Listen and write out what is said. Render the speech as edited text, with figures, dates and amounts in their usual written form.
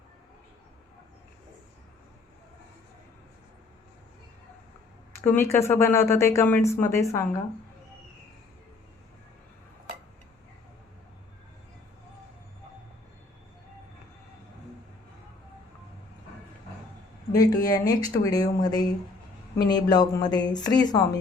तुम्ही कसं बनवता ते कमेंट्समध्ये सांगा. भेटूया नेक्स्ट व्हिडिओमध्ये, मिनी ब्लॉगमध्ये. श्री स्वामी.